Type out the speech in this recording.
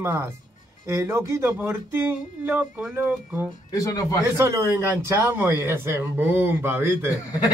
Más. Loquito por ti, loco, loco. Eso no falla. Eso lo enganchamos y es en bomba, ¿viste?